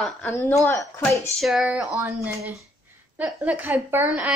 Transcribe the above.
I'm not quite sure on the... Look how burnt I